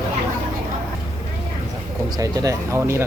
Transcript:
นี่ครับคงใส่จะได้เอาอันนี้ละ